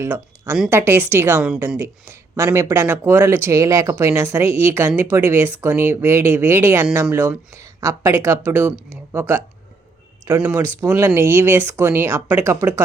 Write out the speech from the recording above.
అంత టేస్టీగా ఉంటుంది. మనం ఎప్పుడన్నా కూరలు చేయలేకపోయినా సరే ఈ కందిపొడి వేసుకొని వేడి వేడి అన్నంలో అప్పటికప్పుడు ఒక 2-3 స్పూన్ల నెయ్యి వేసుకొని అప్పటికప్పుడు.